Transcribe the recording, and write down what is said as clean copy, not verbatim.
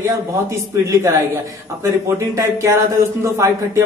गया और बहुत ही स्पीडली कराया गया। आपका रिपोर्टिंग टाइम क्या रहता है दोस्तों, तो 5:30।